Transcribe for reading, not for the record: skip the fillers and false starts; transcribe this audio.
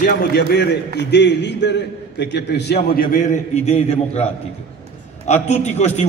Pensiamo di avere idee libere perché pensiamo di avere idee democratiche. A tutti questi